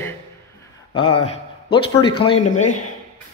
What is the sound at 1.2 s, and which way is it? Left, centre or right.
A man's voice, centre.